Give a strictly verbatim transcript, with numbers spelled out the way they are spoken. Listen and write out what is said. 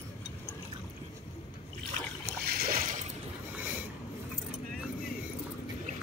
(no speech)